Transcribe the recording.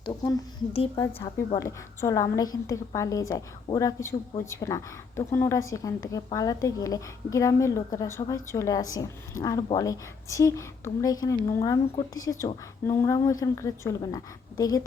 তখন দীপ আর ঝাঁপি বলে, চলো আমরা এখান থেকে পালিয়ে যাই, ওরা কিছু বুঝবে না। তখন ওরা সেখান থেকে পালাতে গেলে গ্রামের লোকেরা সবাই চলে আসে আর বলে, ছি, তোমরা এখানে নোংরামি করতে এসেছো, নোংরামো এখানকার চলবে না। দেখে।